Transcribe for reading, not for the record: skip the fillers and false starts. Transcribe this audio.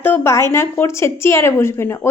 তো বায়না করছে চেয়ারে বসবে না।